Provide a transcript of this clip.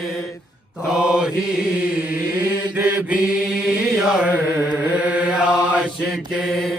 तौहीद भी और आशिक़।